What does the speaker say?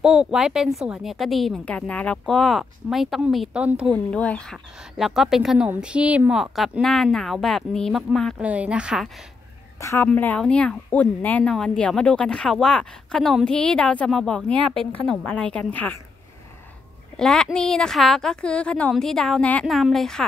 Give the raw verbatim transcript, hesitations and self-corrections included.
ปลูกไว้เป็นสวนเนี่ยก็ดีเหมือนกันนะแล้วก็ไม่ต้องมีต้นทุนด้วยค่ะแล้วก็เป็นขนมที่เหมาะกับหน้าหนาวแบบนี้มากๆเลยนะคะ ทำแล้วเนี่ยอุ่นแน่นอนเดี๋ยวมาดูกันค่ะว่าขนมที่ดาวจะมาบอกเนี่ยเป็นขนมอะไรกันค่ะ และนี่นะคะก็คือขนมที่ดาวแนะนำเลยค่ะ